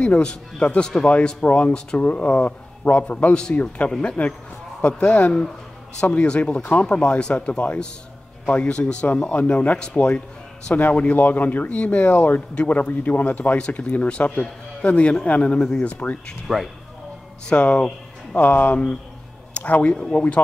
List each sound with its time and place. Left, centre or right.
0.1 s speech: left
13.6 s speech: left
14.2 s speech: left
14.8 s speech: left
16.5 s speech: centre
17.5 s speech: left
18.4 s speech: left
19.9 s speech: centre